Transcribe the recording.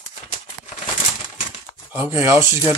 Okay, all she's got